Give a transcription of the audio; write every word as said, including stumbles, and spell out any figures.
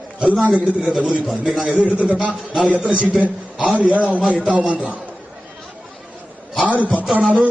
அதுதான் நாங்க எடுத்திருக்கிற உறுதிப்பாடு. இன்னைக்கு நாங்க எது எடுத்திருக்கோம்னா நாளைக்கு எத்தனை சீட்டு, ஆறு ஏழாகுமா எட்டாகுமான்றான். ஆறு பத்தானாலும்.